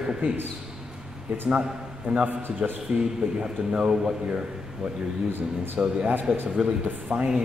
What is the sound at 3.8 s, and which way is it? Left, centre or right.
Speech, centre.